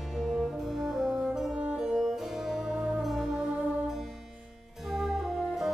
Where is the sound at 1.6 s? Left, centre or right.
Centre.